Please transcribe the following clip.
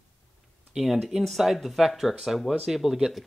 And inside the Vectrix, I was able to get the